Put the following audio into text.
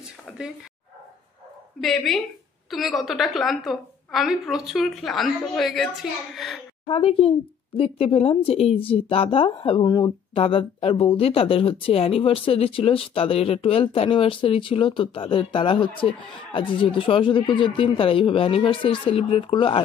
ছাদে। বেবি, তুমি কতটা ক্লান্ত? আমি প্রচুর ক্লান্ত হয়ে গেছি। ছাদে গিয়ে দেখতে পেলাম যে এই যে দাদা এবং দাদা আর বৌদি, তাদের হচ্ছে অ্যানিভার্সারি ছিল, তাদের এটা 12th anniversary ছিল। তো তারা হচ্ছে আজ যেহেতু সরস্বতী পুজোর দিন, তারা এইভাবে অ্যানিভার্সারি সেলিব্রেট করলো। আর